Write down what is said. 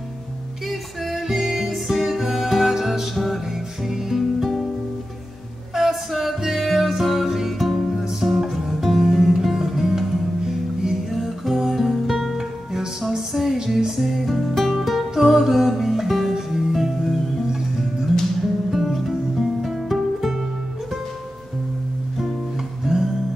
Que felicidade achar enfim essa deusa vinda só pra mim, pra mim. E agora eu só sei dizer, toda a minha vida é não, é não.